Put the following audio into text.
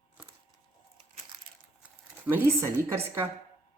Меліса лікарська.